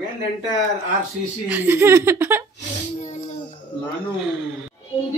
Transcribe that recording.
लेंटर RCC। नानू।